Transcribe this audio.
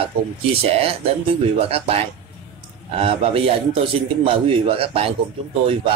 Cùng chia sẻ đến quý vị và các bạn. Và bây giờ chúng tôi xin kính mời quý vị và các bạn cùng chúng tôi vào.